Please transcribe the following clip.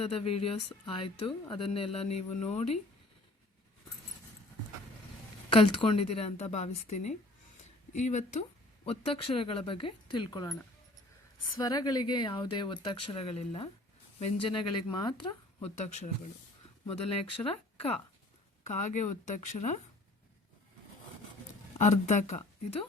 Videos ಆಯಿತು, ಅದನ್ನೆಲ್ಲ ನೀವು ನೋಡಿ ಕಲ್ತ್ಕೊಂಡಿದ್ದೀರಾ ಅಂತ ಭಾವಿಸ್ತೀನಿ. ಇವತ್ತು ಒತ್ತಕ್ಷರಗಳ ಬಗ್ಗೆ ತಿಳ್ಕೊಳ್ಳೋಣ. ಸ್ವರಗಳಿಗೆ ಯಾವುದೇ ಒತ್ತಕ್ಷರಗಳಿಲ್ಲ, ವ್ಯಂಜನಗಳಿಗೆ ಮಾತ್ರ ಒತ್ತಕ್ಷರಗಳು. ಮೊದಲನೇ ಅಕ್ಷರ ಕ. ಕಾಗೆ ಒತ್ತಕ್ಷರ ಅರ್ಧ ಕ. ಇದು.